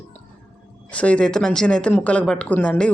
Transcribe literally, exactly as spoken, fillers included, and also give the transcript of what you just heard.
So ఇదైతే మంచిగా అయితే ముక్కలకు పట్టుకుందండి.